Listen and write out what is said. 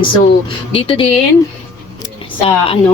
So, dito din sa ano.